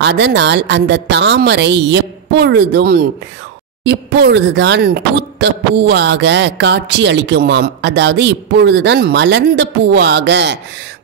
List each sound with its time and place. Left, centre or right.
0.0 s speech: right